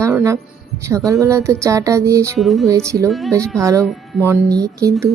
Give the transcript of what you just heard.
কেননা সকালবেলা তো চাটা দিয়ে শুরু হয়েছিল বেশ ভালো মন নিয়ে, কিন্তু।